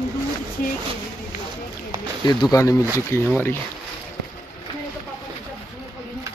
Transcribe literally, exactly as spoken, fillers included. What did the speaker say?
ये दुकानें मिल चुकी हैं हमारी।